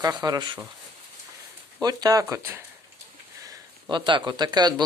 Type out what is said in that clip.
Хорошо. Вот так вот. Вот так вот. Таке от було.